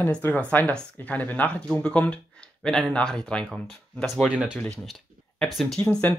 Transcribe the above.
Kann es durchaus sein, dass ihr keine Benachrichtigung bekommt, wenn eine Nachricht reinkommt. Und das wollt ihr natürlich nicht. Apps im Tiefenstand.